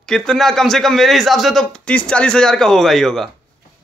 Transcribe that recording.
कितना कम से कम मेरे हिसाब से तो 30-40 हज़ार का होगा ही होगा।